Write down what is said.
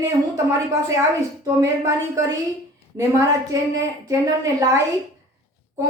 હું તમારી પાસે આવીશ, તો મહેરબાની કરી ને મારા ચેનલને લાઈક.